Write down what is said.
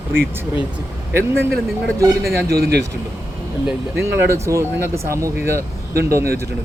Reach. Reach. എന്നെങ്കിലും നിങ്ങളുടെ ജോലിനെ ഞാൻ ചോദ്യം ചോദിച്ചിട്ടുണ്ടോ? ഇല്ല, ഇല്ല. നിങ്ങളോട് നിങ്ങൾക്ക് സാമൂഹിക ഇതുണ്ടോ എന്ന് ചോദിച്ചിട്ടുണ്ടോ?